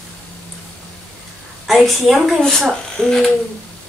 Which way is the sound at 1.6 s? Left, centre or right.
Centre.